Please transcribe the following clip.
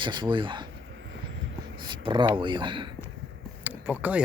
Свою справою. Поки я.